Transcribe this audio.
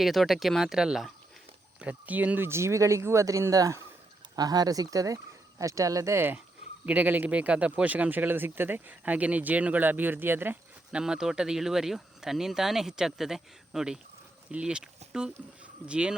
ತೋಟಕ್ಕೆ ಮಾತ್ರ ಅಲ್ಲ, ಪ್ರತಿಯೊಂದು ಜೀವಿಗಳಿಗೂ ಅದರಿಂದ ಆಹಾರ ಸಿಗ್ತದೆ. ಅಷ್ಟೇ ಅಲ್ಲದೆ ಗಿಡಗಳಿಗೆ ಬೇಕಾದ ಪೋಷಕಾಂಶಗಳು ಸಿಗ್ತದೆ. ಹಾಗೆಯೇ ಜೇನುಗಳ ಅಭಿವೃದ್ಧಿಯಾದರೆ ನಮ್ಮ ತೋಟದ ಇಳುವರಿಯು ತನ್ನಿಂತಾನೇ ಹೆಚ್ಚಾಗ್ತದೆ. ನೋಡಿ, ಇಲ್ಲಿ ಎಷ್ಟು ಜೇನು.